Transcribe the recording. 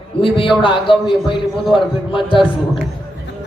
मी बी एवढा आगाऊ आहे, पहिली बुधवार पेठ जासू.